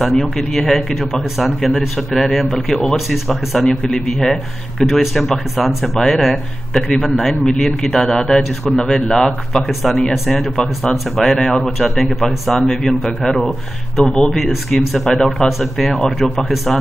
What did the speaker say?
पाकिस्तानियों के लिए है कि जो पाकिस्तान के अंदर इस वक्त रह रहे हैं, बल्कि ओवरसीज़ पाकिस्तानियों के लिए भी है कि जो इस टाइम पाकिस्तान से बाहर हैं। तकरीबन 9 मिलियन की तादाद है, जिसको 90 लाख पाकिस्तानी ऐसे हैं जो पाकिस्तान से बाहर हैं और वो चाहते हैं कि पाकिस्तान में भी उनका घर हो, तो वो भी इस स्कीम से फ़ायदा उठा सकते हैं। और जो पाकिस्तान